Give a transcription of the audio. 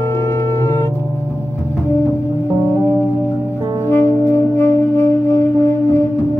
(no speech)